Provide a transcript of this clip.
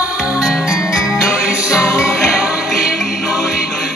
Đời sâu héo tiếc nối đời.